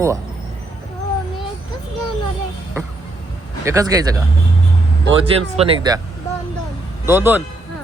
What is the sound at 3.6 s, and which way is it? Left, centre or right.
Speech, centre.